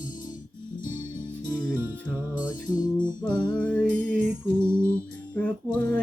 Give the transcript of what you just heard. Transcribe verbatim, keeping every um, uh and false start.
ชื่นชอชูใบ ผูกรักไว้